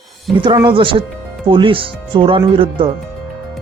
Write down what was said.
मित्रांनो, जसे पोलीस चोरांविरुद्ध.